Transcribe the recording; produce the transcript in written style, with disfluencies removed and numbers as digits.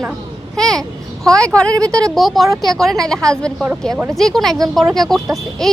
না। হ্যাঁ, হয় ঘরের ভিতরে বউ পরকিয়া করে, নাইলে হাজবেন্ড পরকিয়া করে, যে কোনো একজন পরকিয়া করতেছে। এই।